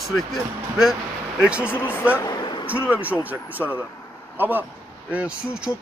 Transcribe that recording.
Sürekli ve egzozunuz da çürümemiş olacak bu sırada. Ama su çok